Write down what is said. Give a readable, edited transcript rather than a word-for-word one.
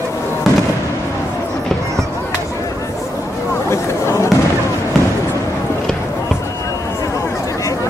Look at all.